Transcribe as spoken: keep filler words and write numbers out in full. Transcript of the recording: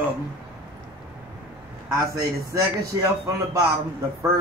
Of them. I say the second shelf from the bottom, the first.